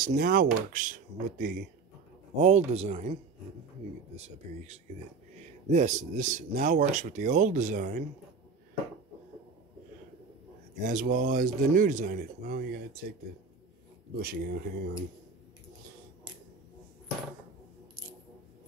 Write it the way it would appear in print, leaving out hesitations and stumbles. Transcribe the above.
Now works with the old design. Let me get this up here, you can see that. This now works with the old design as well as the new design. Well, you gotta take the bushing out. Hang on.